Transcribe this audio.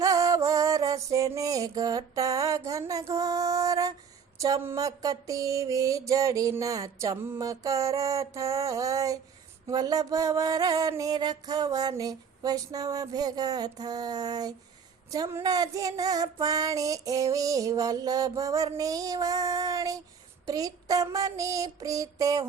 વરસે ને ઘટા ઘન ઘોર, ચમકતી વીજળીના ચમકાર થાય. વલ્લભવર નિરખવાને વૈષ્ણવ ભેગા થાય. જમનાજીના પાણી એવી વલ્લભવરની વાણી, પ્રીતમની પ્રીતે.